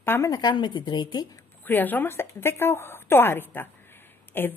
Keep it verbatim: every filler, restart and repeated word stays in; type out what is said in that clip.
Πάμε να κάνουμε την τρίτη, που χρειαζόμαστε δεκαοκτώ άριχτα. Εδώ.